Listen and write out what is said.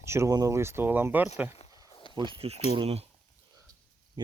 Червонолистого Ламберта. Ось цю сторону.